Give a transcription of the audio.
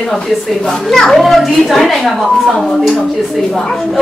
တော်ဖြစ်စေပါ။အိုဒီတိုင်းနိုင်ငံမှာဦးဆောင်သောအသင်းတော်ဖြစ်စေပါ။